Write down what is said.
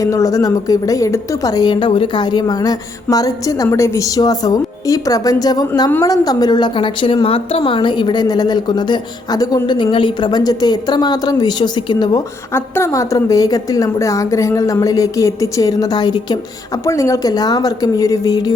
എന്നുള്ളത് നമുക്ക് ഇവിടെ എടുത്തു പറയേണ്ട ഒരു കാര്യമാണ്. മറിച്ച് നമ്മുടെ വിശ്വാസവും ഈ പ്രപഞ്ചവും നമ്മളും തമ്മിലുള്ള കണക്ഷനും മാത്രമാണ് ഇവിടെ നിലനിൽക്കുന്നത്. അതുകൊണ്ട് നിങ്ങൾ ഈ പ്രപഞ്ചത്തെ എത്രമാത്രം വിശ്വസിക്കുന്നുവോ അത്രമാത്രം വേഗത്തിൽ നമ്മുടെ ആഗ്രഹങ്ങൾ നമ്മളിലേക്ക് എത്തിച്ചേരുന്നതായിരിക്കും. അപ്പോൾ നിങ്ങൾക്ക് എല്ലാവർക്കും ഈ ഒരു വീഡിയോ